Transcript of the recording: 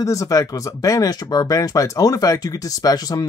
This effect was banished or banished by its own effect, you get to special summon